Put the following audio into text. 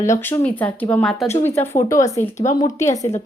लक्ष्मीचा किंवा माता लक्ष्मीचा फोटो असेल किंवा मूर्ती असेल.